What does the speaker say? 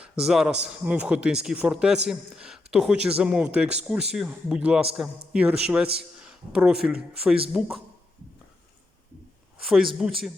Зараз ми в Хотинській фортеці. Хто хоче замовити екскурсію, будь ласка, Ігор Швець, профіль Facebook, в Фейсбуці.